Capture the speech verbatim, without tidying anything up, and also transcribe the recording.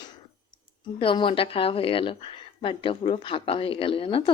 তো মনটা খারাপ হয়ে গেল, বাড়িটা পুরো ফাঁকা হয়ে গেল, জানো তো।